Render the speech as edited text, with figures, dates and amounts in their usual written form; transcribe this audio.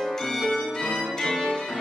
(no speech)